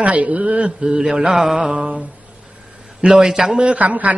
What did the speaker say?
hảy ư hư liêu lo. Lối chắng ꞌmứ khắm khăn.